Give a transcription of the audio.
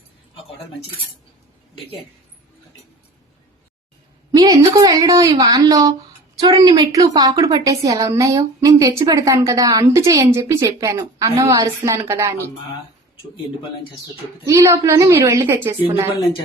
ఆ కోడలు మంచిది కాదు, గయ్యాలి. మీరు ఎందుకు వెళ్ళడం ఈ వాన్లో? చూడండి మెట్లు పాకుడు పట్టేసి ఎలా ఉన్నాయో. నేను తెచ్చి పెడతాను కదా, అంటు చేయని చెప్పి చెప్పాను, అన్నం వారుస్తున్నాను కదా అని. అమ్మా, ఎన్ని పనులు చేస్తావు చెప్పు. ఈ లోపలనే మీరు వెళ్ళి తెచ్చేసుకున్నారు. ఎన్ని పనులు.